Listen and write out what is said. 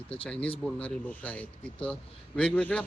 इथं चायनीज बोलणारे लोक आहेत, इथं वेगवेगळ्या.